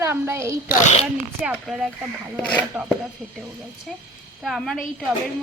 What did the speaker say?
আমরা এই টবটা নিচ্ছি, আপনারা একটা ভালো, আমার টবটা ফেটেও গেছে। তো আমার এই টবের।